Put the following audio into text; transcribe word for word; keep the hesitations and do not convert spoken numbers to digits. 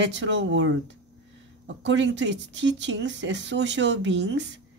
Natural world. According to its teachings, as social beings,